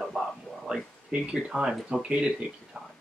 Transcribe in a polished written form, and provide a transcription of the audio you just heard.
A lot more. Like, take your time. It's okay to take your time.